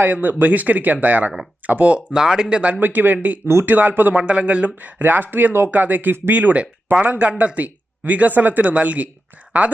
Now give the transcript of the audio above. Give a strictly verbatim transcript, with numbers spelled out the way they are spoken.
എന്ന് ബഹിഷ്കരിക്കാൻ തയ്യാറാകണം. അപ്പോൾ നാടിന്റെ നന്മയ്ക്ക് വേണ്ടി നൂറ്റി നാൽപ്പത് മണ്ഡലങ്ങളിലും രാഷ്ട്രീയം നോക്കാതെ കിഫ്ബിയിലൂടെ പണം കണ്ടെത്തി വികസനത്തിന് നൽകി. അത്.